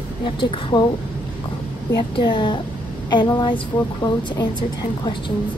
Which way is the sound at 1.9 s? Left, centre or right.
Centre.